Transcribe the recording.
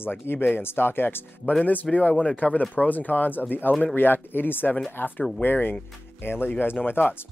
Like eBay and StockX. But in this video, I want to cover the pros and cons of the Elemnt React 87 after wearing and let you guys know my thoughts.